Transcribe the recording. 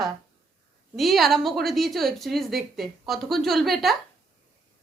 দিয়ে আরম্ভ করে দিয়েছে ওয়েব সিরিজ দেখতে। কতক্ষণ চলবে এটা?